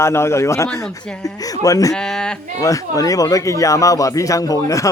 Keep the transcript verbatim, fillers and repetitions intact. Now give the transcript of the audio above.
นอนก่อนดีกว่า พี่มอนหนุ่มจ้า วัน เอ่อ วันวันนี้ผมต้องกินยามากกว่าพี่ช่างพงนะครับ